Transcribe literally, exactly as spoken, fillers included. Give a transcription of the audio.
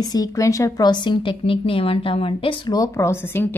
Sequential processing టెక్నిక్ని ఏమంటామంటే slow processing.